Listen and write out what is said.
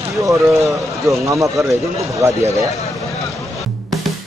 और जो हंगामा कर रहे थे उनको भगा दिया गया।